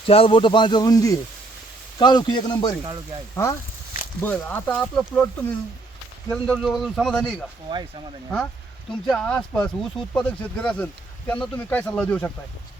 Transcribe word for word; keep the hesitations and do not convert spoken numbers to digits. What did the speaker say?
चार बोट पाण्याची रुंदी आहे, काळोखी एक नंबर आहे. काळोखी आहे. हा, बरं, आता आपला प्लॉट तुम्ही किरण समाधानी आहे का? हो, आहे, समाधानी आहे. हा, तुमच्या आसपास ऊस उत्पादक शेतकरी असेल त्यांना तुम्ही काय सल्ला देऊ शकताय?